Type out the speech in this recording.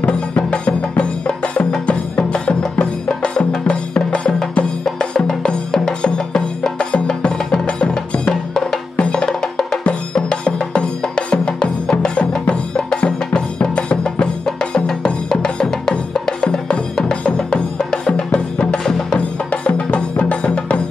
(no speech)